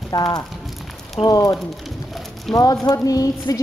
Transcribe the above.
Tak, hodný. Moc hodný, cvič.